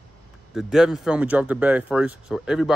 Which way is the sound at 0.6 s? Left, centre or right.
Centre.